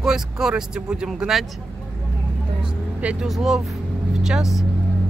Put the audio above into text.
Какой скоростью будем гнать? 5 узлов в час.